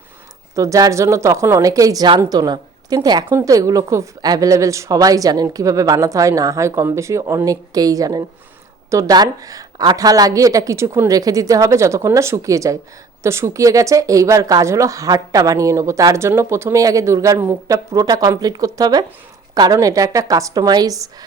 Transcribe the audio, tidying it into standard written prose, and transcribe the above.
তো যার জন্য তখন অনেকেই জানতো না, কিন্তু এখন তো এগুলো খুব অ্যাভেলেবেল, সবাই জানেন কিভাবে বানাতে হয় না হয়, কম বেশি অনেককেই জানেন। তো ডান, আঠা লাগিয়ে এটা কিছুক্ষণ রেখে দিতে হবে যতক্ষণ না শুকিয়ে যায়। তো শুকিয়ে গেছে, এইবার কাজ হলো হাড়টা বানিয়ে নেবো। তার জন্য প্রথমেই আগে দুর্গার মুখটা পুরোটা কমপ্লিট করতে হবে, কারণ এটা একটা কাস্টমাইজ।